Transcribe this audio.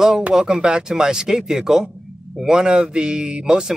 Hello, welcome back to my escape vehicle. One of the most